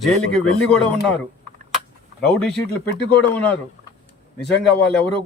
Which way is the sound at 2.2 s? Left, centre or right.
Centre.